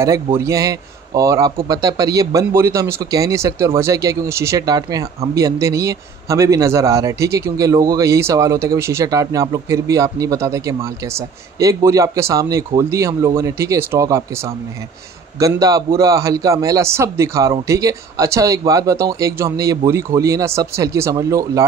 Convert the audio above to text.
Direct बोरियां हैं और आपको पता है, पर ये बंद बोरी तो हम इसको कह नहीं सकते। और वजह क्या है, क्योंकि शीशे टाट में हम भी अंधे नहीं हैं, हमें भी नज़र आ रहा है, ठीक है। क्योंकि लोगों का यही सवाल होता है कि शीशे टाट में आप लोग फिर भी आप नहीं बताते कि माल कैसा है। एक बोरी आपके सामने खोल दी हम लोगों ने, ठीक है, स्टॉक आपके सामने है, गंदा बुरा हल्का मैला सब दिखा रहा हूँ, ठीक है। अच्छा एक बात बताऊँ, एक जो हमने ये बोरी खोली है ना, सबसे हल्की समझ लो।